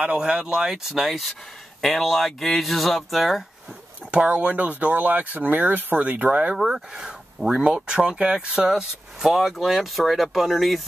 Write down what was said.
Auto headlights, nice analog gauges up there. Power windows, door locks, and mirrors for the driver. Remote trunk access, fog lamps right up underneath.